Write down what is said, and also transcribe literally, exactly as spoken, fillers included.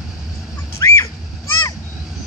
(no speech)